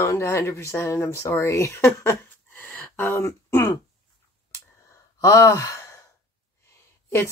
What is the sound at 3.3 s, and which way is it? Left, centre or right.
Speech, left.